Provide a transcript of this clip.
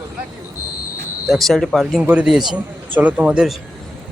এক সাইডে পার্কিং করে দিয়েছি। চলো তোমাদের।